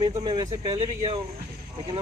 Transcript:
तो मैं वैसे पहले भी गया हूँ, लेकिन।